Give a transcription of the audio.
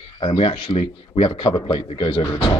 And then we have a cover plate that goes over the top.